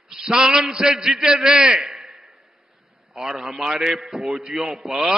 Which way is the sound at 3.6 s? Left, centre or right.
Centre.